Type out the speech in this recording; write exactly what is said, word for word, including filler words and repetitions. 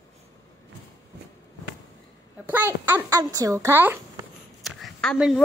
We're playing M M two, okay? I'm in.